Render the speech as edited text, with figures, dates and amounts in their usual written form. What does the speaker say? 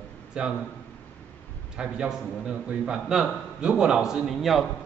这样才比较符合那个规范。那如果老师您要。